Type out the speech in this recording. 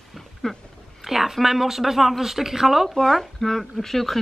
Ja, voor mij mocht ze best wel even een stukje gaan lopen hoor. Maar ik zie ook geen